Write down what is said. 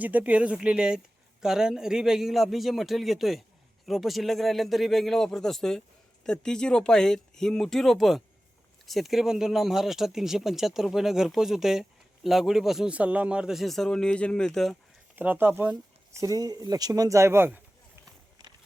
जिथं पेरं सुटलेली आहेत, कारण रिबॅगिंगला आम्ही जे मटेरियल घेतो आहे, रोपं शिल्लक राहिल्यानंतर रिबॅगिंगला वापरत असतो आहे. तर ती जी रोपं आहेत, ही मोठी रोपं शेतकरी बंधूंना महाराष्ट्रात 375 रुपयानं घरपोच होते. लागवडीपासून सल्ला, मार्गदर्शन, सर्व नियोजन मिळतं. तर आता आपण श्री लक्ष्मण जायबाग.